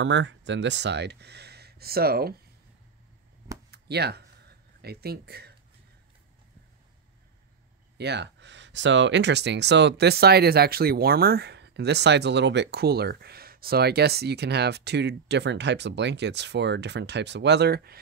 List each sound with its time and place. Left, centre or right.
0.0 s speech: right
3.7 s a sound: right
8.0 s speech: right